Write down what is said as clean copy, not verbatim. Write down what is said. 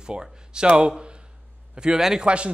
For. So if you have any questions